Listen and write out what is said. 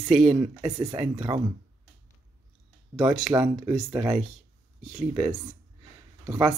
Seen, es ist ein Traum. Deutschland, Österreich, ich liebe es. Doch was